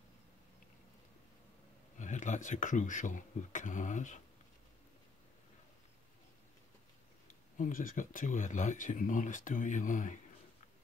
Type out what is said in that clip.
The headlights are crucial with cars. As long as it's got two headlights, you can more or less do what you like.